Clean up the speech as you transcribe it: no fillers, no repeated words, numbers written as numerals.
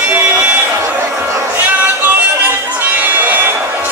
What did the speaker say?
Jagoranci.